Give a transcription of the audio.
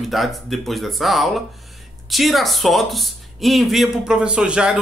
Atividades depois dessa aula, tira as fotos e envia para o professor Jairo.